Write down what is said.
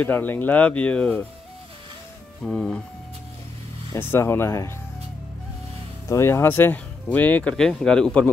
Darling, love you. ऐसा होना है। तो यहाँ से वे करके गाड़ी ऊपर में।